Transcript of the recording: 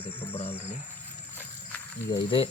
ಗೊಬ್ಬರ ಆಲ್ರೆಡಿ. ಈಗ ಇದೇ.